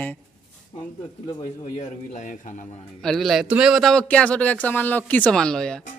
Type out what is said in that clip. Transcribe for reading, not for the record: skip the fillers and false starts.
हम तो किलो भैया अरबी लाए हैं खाना बनाने के। अरबी लाए। तुम्हें बताओ क्या 100 टका का सामान लो, की सामान लो यार?